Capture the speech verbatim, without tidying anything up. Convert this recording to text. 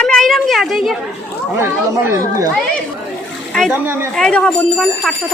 আমি আইরাম গিয়া যাই গিয়া। এই এই দেখো বন্ধুগণ, পাটপাতা।